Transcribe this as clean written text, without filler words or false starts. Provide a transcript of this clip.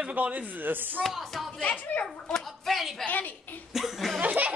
Difficult is this? Draw something. It's actually a fanny pack. Andy.